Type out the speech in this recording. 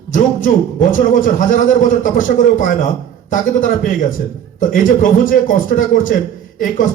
যুগ যুগ, বছর বছর, হাজার হাজার বছর তপস্যা করেও পায় না, তা কিন্তু তারা পেয়ে গেছেন। তো এই যে প্রভু যে কষ্টটা করছেন, এই কষ্ট।